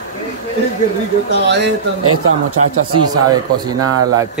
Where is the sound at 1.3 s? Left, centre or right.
Right.